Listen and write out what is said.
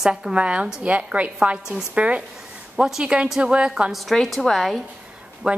Second round, yeah, great fighting spirit. What are you going to work on straight away when